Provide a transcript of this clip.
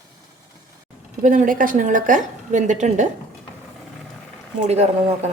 ഇപ്പോൾ നമ്മുടെ കഷ്ണങ്ങളൊക്കെ വെന്തിട്ടുണ്ട്. മൂടി തുറന്ന് നോക്കാം.